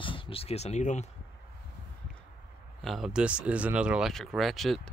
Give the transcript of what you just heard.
just in case I need them. This is another electric ratchet.